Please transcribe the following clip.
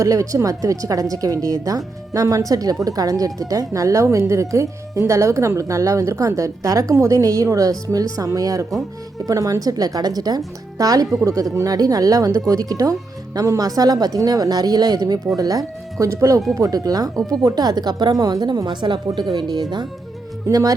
வச்சு மத்து வச்சு கடைஞ்சிக்க வேண்டியது தான். நான் மண் சட்டியில் போட்டு கடைஞ்சி எடுத்துட்டேன். நல்லாவும் வெந்திருக்கு. இந்த அளவுக்கு நம்மளுக்கு நல்லா வெந்திருக்கும். அந்த திறக்கும் போதே நெய்யோட ஸ்மெல் செம்மையாக இருக்கும். இப்போ நான் மண் சட்டியில் கடைஞ்சிட்டேன். தாளிப்பு கொடுக்கறதுக்கு முன்னாடி நல்லா வந்து கொதிக்கிட்டோம். நம்ம மசாலா பார்த்திங்கன்னா நிறையலாம் எதுவுமே போடலை. கொஞ்சம் போல் உப்பு போட்டுக்கலாம். உப்பு போட்டு அதுக்கப்புறமா வந்து நம்ம மசாலா போட்டுக்க வேண்டியது தான். இந்த மாதிரி.